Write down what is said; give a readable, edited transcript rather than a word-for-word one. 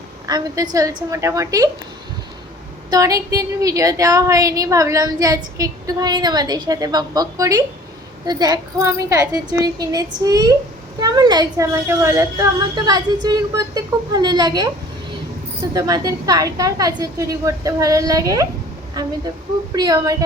আমি তো চলছে মোটামুটি। তো অনেক দিন ভিডিও দেওয়া হয়নি, ভাবলাম যে আজকে একটুখানি তোমাদের সাথে বকবক করি। তো দেখো আমি কাচের চুড়ি কিনেছি, কেমন লাগছে আমাকে বলো তো? আমার তো কাচের চুড়ি পরতে খুব ভালো লাগে। তো তোমাদের কার কার কাচের চুড়ি পরতে ভালো লাগে? আমি তো খুব প্রিয় আমার।